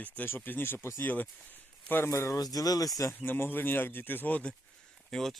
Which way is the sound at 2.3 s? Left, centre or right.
Left.